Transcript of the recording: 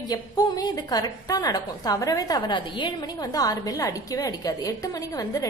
எப்பவுமே இது கரெக்டா நடக்கும், தவறவே தவறாது. 7 மணிக்கு வந்து 6 பெல் அடிக்கவே அடிக்காது. 8 மணிக்கு வந்து